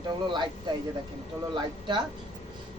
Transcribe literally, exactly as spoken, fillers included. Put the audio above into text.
এটা হলো লাইটটা, এই যে দেখেন, এটা হলো লাইটটা।